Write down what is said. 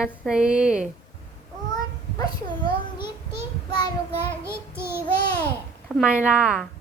สิ อูดมาสู่โรงยิปที่บารุกะยิจีเว่ ทำไมล่ะ?